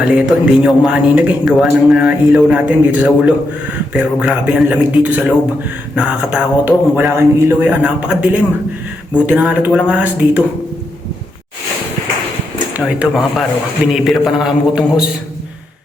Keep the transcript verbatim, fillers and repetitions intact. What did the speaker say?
Bale ito, hindi nyo ako maaninag eh. Gawa ng ah, ilaw natin dito sa ulo. Pero grabe ang lamig dito sa loob. Nakakatakot to. Kung wala kayong ilaw eh, ah, napakadilim. Buti na nga la't walang ahas dito. Oh, ito mga paro, binibira pa ng amo ko tong hose.